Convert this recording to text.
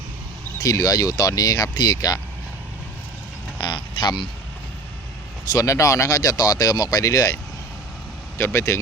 ที่เหลืออยู่ตอนนี้ครับที่จะ ทำ ส่วนด้านนอกนะเขาจะต่อเติมออกไปเรื่อยๆ จนไปถึง